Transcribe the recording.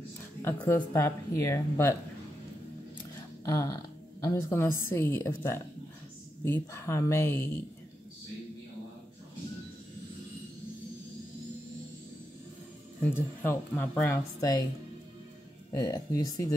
I could stop here, but I'm just gonna see if that BePomade can help my brow stay. You see the